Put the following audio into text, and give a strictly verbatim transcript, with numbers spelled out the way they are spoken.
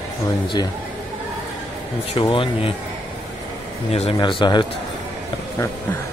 В Индии. Ничего не, не замерзают.